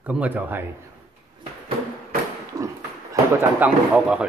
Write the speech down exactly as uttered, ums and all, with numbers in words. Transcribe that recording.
咁我就係喺嗰盞燈我過去。